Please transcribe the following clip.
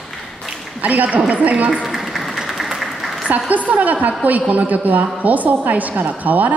ありがとうございます。サックスソロがかっこいいこの曲は放送開始から変わら